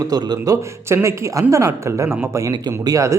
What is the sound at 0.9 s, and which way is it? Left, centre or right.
A man's voice, right.